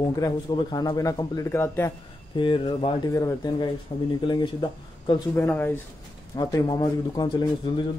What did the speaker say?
भौंक रहे हैं, उसको भी खाना पीना कंप्लीट कराते हैं, फिर बाल्टी वगैरह भरते हैं गाइस। अभी निकलेंगे सीधा कल सुबह ना गाइस, आते ही मामा जी की दुकान चलेंगे जल्दी जल्दी।